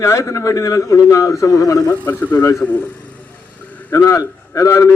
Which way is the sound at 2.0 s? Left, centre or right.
Left.